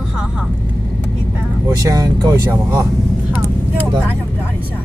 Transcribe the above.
好好，明白了。我先搞一下嘛啊。好。那我们打一下，我们哪里下？